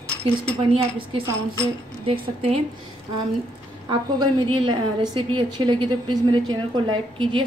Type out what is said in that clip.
Crispy बनी है, आप इसके साउंड से देख सकते हैं। आपको अगर मेरी रेसिपी अच्छी लगी तो प्लीज़ मेरे चैनल को लाइक कीजिए।